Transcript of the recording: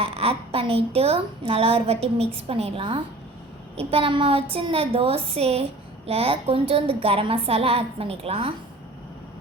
Add பண்ணிவிட்டு நல்லா ஒரு வாட்டி மிக்ஸ் பண்ணிடலாம். இப்போ நம்ம வச்சிருந்த தோசையில் கொஞ்சோண்டு கரம் மசாலா ஆட் பண்ணிக்கலாம்.